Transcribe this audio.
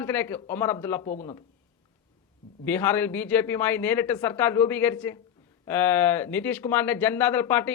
ത്തിലേക്ക് ഒമർ അബ്ദുള്ള പോകുന്നത്. ബീഹാറിൽ BJPയുമായി നേരിട്ട് സർക്കാർ രൂപീകരിച്ച് നിതീഷ് കുമാറിന്റെ ജനതാദൾ പാർട്ടി.